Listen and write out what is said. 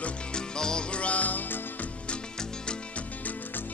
Looking all around.